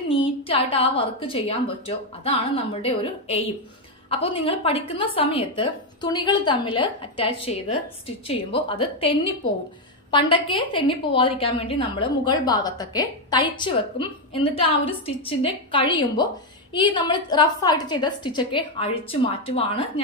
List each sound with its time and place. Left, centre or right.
0.1 s a woman's voice: centre
10.1 s a woman's voice: centre